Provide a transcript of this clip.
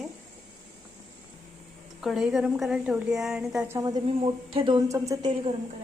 कढई गरम करायला ठेवली आहे आणि त्याच्यामध्ये मी मोठे 2 चमचे तेल गरम करायला.